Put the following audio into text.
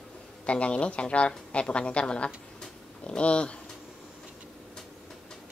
Dan yang ini sensor, bukan sensor, mohon maaf, ini.